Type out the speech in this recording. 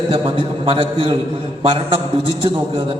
മലക്കുകൾ മരണം രുചിച്ചു നോക്കുക.